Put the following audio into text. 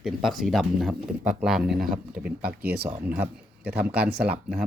เป็นปลั๊กสีดำนะครับ เป็นปลั๊กล่างเนี่ยนะครับ จะเป็นปลั๊ก J2 นะครับ จะทำการสลับนะครับ